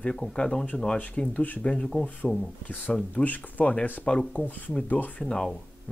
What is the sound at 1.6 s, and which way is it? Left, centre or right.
Speech, centre.